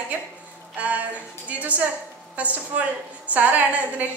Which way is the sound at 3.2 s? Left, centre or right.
Right.